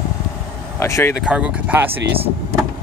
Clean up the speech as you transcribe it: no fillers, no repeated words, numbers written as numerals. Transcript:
I'll show you the cargo capacities.